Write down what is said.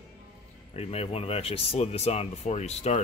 Or you may have want to have actually slid this on before you started.